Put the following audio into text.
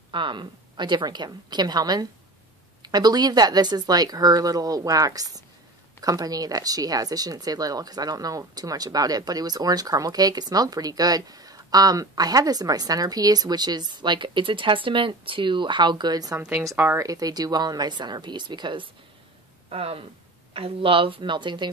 A different Kim. Kim Hellman. I believe that this is like her little wax company that she has. I shouldn't say little because I don't know too much about it, but it was orange caramel cake. It smelled pretty good. I had this in my centerpiece, which is like, it's a testament to how good some things are if they do well in my centerpiece, because I love melting things.